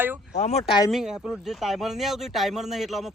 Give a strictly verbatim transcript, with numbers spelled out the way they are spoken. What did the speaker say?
આમાં ટાઈમિંગ પેલું જે ટાઈમર નહીં આવતું, ટાઈમર નહીં, એટલે આમાં.